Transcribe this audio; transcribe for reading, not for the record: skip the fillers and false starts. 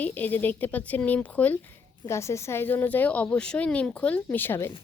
এই যে দেখতে পাচ্ছেন নিমখোল, গাছের সাইজ অনুযায়ী অবশ্যই নিমখোল মিশাবেন।